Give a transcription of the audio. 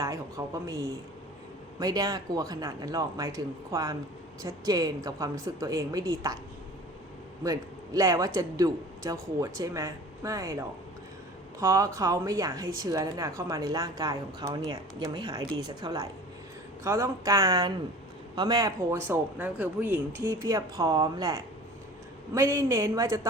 ายของเขาก็มี ไม่น่ากลัวขนาดนั้นหรอกหมายถึงความชัดเจนกับความรู้สึกตัวเองไม่ดีตัด เหมือนแลว่าจะดุจะโหดใช่ไหมไม่หรอก เพราะเขาไม่อยากให้เชื้อนั้นนะเข้ามาในร่างกายของเขาเนี่ยยังไม่หายดีสักเท่าไหร่ เขาต้องการพระแม่โพสพนั่นคือผู้หญิงที่เพียบพร้อมแหละ ไม่ได้เน้นว่าจะต้อง